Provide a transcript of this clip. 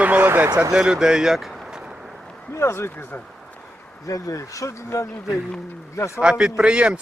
Ви молодець, а для людей як? Ну, я звідки знаю. Для людей. Що для людей? Для села? А підприємці?